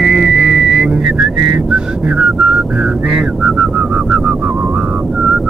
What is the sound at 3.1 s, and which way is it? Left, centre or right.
Vehicle, centre.